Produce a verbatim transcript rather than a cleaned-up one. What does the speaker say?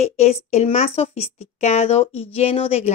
Es el más sofisticado y lleno de